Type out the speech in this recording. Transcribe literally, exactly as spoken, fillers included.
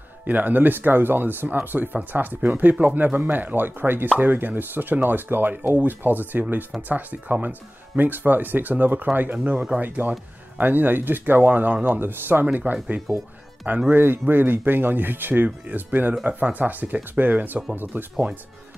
You know, and the list goes on. There's some absolutely fantastic people, and people I've never met, like Craig is Here Again, who's such a nice guy, always positive, leaves fantastic comments. Minx thirty-six, another Craig, another great guy. And you know, you just go on and on and on. There's so many great people, and really, really being on YouTube has been a, a fantastic experience up until this point.